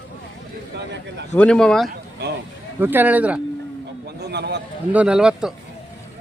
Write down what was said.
ಇವು ನಿಮ್ಮವ? ಇವಕ್ಕೇನು ಹೇಳಿದ್ರ? 1.40. 1.40.